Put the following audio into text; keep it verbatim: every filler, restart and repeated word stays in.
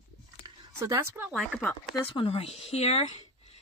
So that's what I like about this one right here.